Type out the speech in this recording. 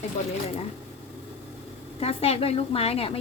บนนี้เลยนะ ถ้าแทรกด้วยลูกไม้เนี่ยไม่